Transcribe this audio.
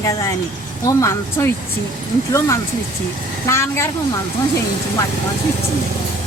కదా అని ఓ మంచం ఇచ్చి, ఇంట్లో మంచం ఇచ్చి, నాన్నగారికి ఓ మంచం చేయించి మట్టి మంచం ఇచ్చింది.